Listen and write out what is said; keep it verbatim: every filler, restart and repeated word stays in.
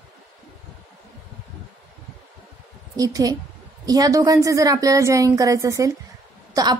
इथे ह्या दोघांचं जर आपल्याला जॉईनिंग करायचं असेल तर.